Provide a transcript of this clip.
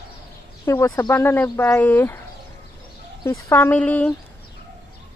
He was abandoned by his family.